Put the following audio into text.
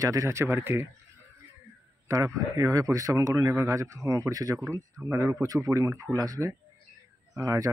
যাদের আছে বাড়িতে তারা এভাবে প্রতিস্থাপন করুন, এবার গাছ পরিচর্যা করুন, আপনাদেরও প্রচুর পরিমাণ ফুল আসবে। আর যারা